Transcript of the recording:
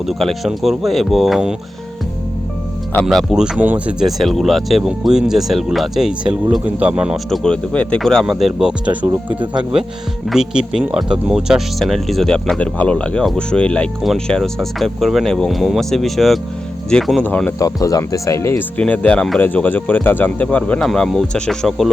মধু collection করব এবং আমরা পুরুষ মৌমাছির যে সেলগুলো আছে এবং কুইন যে সেলগুলো আছে এই সেলগুলো কিন্তু আমরা নষ্ট করে দেবো। এতে করে আমাদের বক্সটা সুরক্ষিত থাকবে। বি কিপিং অর্থাৎ মৌচাষ চ্যানেলটি যদি আপনাদের ভালো লাগে অবশ্যই like, comment, share ও সাবস্ক্রাইব করবেন এবং মৌমাছি বিষয়ক যে কোনো ধরনের তথ্য জানতে চাইলে স্ক্রিনে দেওয়া নাম্বারে যোগাযোগ করে তা জানতে পারবেন। আমরা মৌচাষের সকল